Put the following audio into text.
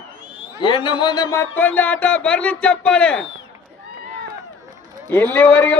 ಇನ್ನು ಮುಂದೆ ಮತ್ತೊಂದು ಆಟ ಬರ್ಲಿ ಚಪ್ಪಾಳೆ. ಇಲ್ಲಿವರೆಗೆ.